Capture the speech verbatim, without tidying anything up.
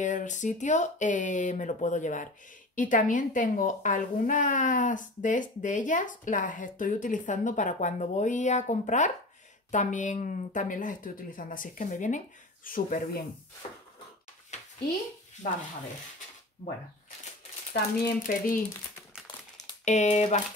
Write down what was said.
Sitio eh, me lo puedo llevar. Y también tengo algunas de, de ellas, las estoy utilizando para cuando voy a comprar, también, también las estoy utilizando, así es que me vienen súper bien. Y vamos a ver. Bueno, también pedí eh, bastante.